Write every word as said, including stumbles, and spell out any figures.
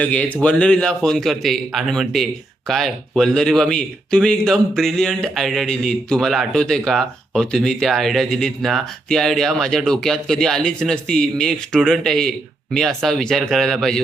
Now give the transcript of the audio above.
लगेच वल्लरीला फोन करते आणि म्हणते, काय वल्लरी मामी, तुम्ही एकदम ब्रिलियंट आयडिया दिली. तुम्हाला आठवतंय का? हो, तुम्ही त्या आयडिया दिलीत ना, ती आयडिया माझ्या डोक्यात कधी आलीच नसती. मी एक स्टुडंट आहे, मी असा विचार करायला पाहिजे.